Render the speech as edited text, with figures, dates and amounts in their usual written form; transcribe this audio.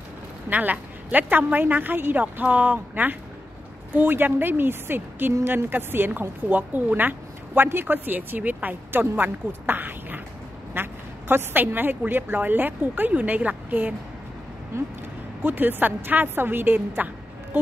นั่นแหละ และจำไว้นะค่ะอีดอกทองนะ กูยังได้มีสิทธิ์กินเงินเกษียณของผัวกูนะ วันที่เขาเสียชีวิตไปจนวันกูตายค่ะนะเขาเซ็นไว้ให้กูเรียบร้อย และกูก็อยู่ในหลักเกณฑ์ กูถือสัญชาติสวีเดนจ้ะ